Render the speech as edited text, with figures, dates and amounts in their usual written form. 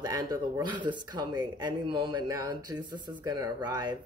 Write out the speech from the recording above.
The end of the world is coming any moment now, and Jesus is going to arrive.